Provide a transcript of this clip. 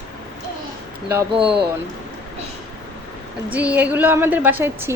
লবণ। জি, এগুলো আমাদের বাসায় ছিল।